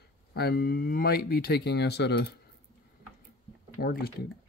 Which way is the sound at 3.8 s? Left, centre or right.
Left.